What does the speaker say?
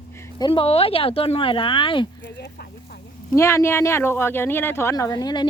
เห็นบ่โอ้ยอย่าเอาต้นน้อยหลาย เดี๋ยวฝ่าย เนี่ยโลกออกอย่างนี้เลยถอนออกอย่างนี้เลย